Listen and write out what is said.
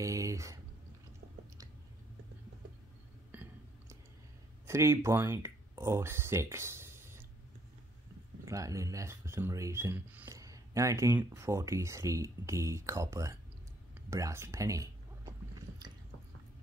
Is 3.06, slightly less for some reason. 1943 D copper brass penny.